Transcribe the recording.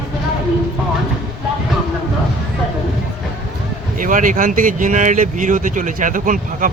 এবার এখান থেকে জেনারেলে ভিড় হতে চলেছে, এতক্ষণ ফাঁকা।